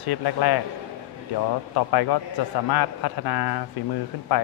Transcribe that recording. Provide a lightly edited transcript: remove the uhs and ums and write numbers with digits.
ชีพแรกๆ เดี๋ยวต่อไปก็จะสามารถพัฒนาฝีมือขึ้นไป